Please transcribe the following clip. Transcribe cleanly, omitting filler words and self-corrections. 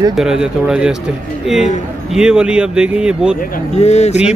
जरा थोड़ा जैसे ये वाली आप देखें, ये बहुत ये करीब।